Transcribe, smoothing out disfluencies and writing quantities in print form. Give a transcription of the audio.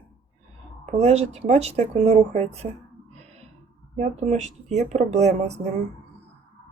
Полежить, бачите, як воно рухається. Я думаю, що тут є проблема з ним.